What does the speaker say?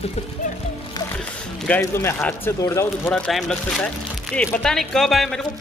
Guys तो मैं हाथ से तोड़ जाऊँ तो थोड़ा टाइम लग सकता है। ये पता नहीं कब आए, मेरे को।